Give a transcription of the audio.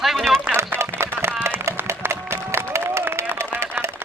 最後に大きな拍手をお送りください。ありがとうございました。